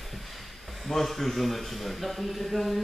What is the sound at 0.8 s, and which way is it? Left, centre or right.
A man's voice, centre.